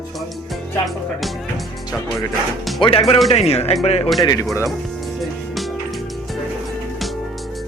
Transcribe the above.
4 পর কাটে। 4 পর কেটেছে। ওইটা একবারে ওইটাই নিয়ে, একবারে ওইটাই রেডি করে দাও।